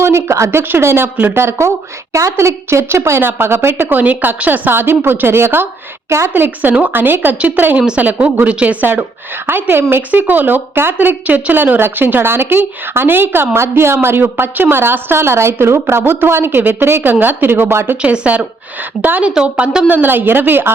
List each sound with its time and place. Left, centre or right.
0.0 s a woman's voice: right
0.7 s speech: right
1.4 s a woman's voice: right
6.3 s speech: right
7.8 s a woman's voice: centre
8.0 s speech: right
18.0 s a woman's voice: centre
19.9 s speech: right